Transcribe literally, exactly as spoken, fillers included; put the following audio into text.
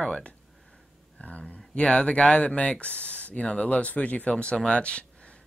It. Um, yeah, the guy that makes, you know, that loves Fujifilm so much.